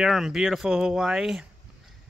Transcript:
Here in beautiful Hawaii.